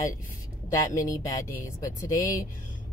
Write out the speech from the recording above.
That many bad days, but today